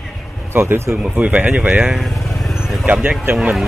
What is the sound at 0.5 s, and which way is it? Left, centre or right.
Speech, right.